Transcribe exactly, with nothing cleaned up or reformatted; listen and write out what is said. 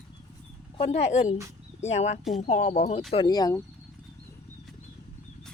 คนไทยเอิ้นอิหยังวะหุ่มห่อบ่ต้นอิหยัง